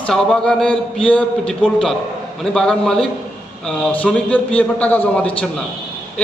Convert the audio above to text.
চা বাগানের PF defaulter, মানে বাগান মালিক শ্রমিকদের পিএফের টাকা জমা দিচ্ছেন না।